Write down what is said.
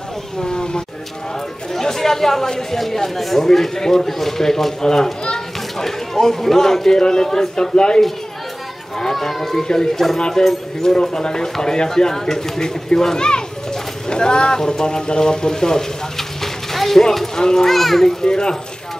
UCL yan, UCL yan. 2 minutes 44 seconds na lang. Unang tira ni Tres Sablay. At ang official score natin, siguro palagay parehas yan, 53-51. Lamang ng kurba ng dalawang puntos. Suwak ang huling tira.